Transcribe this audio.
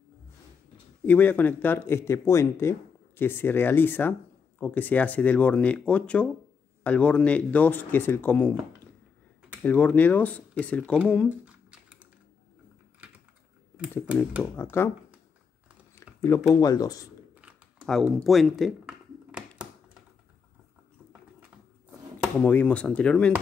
Y voy a conectar este puente que se realiza o que se hace del borne 8 al borne 2, que es el común. El borne 2 es el común. Este conecto acá y lo pongo al 2. Hago un puente, como vimos anteriormente.